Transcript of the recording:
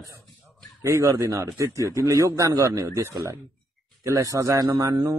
केही गर्दिन अरू, त्यति हो। तिमीले योगदान गर्ने हो देशको लागि, त्यसलाई सजाय नमान्नु।